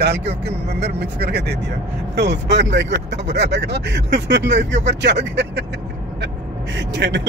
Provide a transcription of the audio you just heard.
डाल के उसके अंदर मिक्स करके दे दिया। तो उस्मान भाई को इतना बुरा लगा, उस्मान भाई इसके ऊपर चढ़ गए, कहने।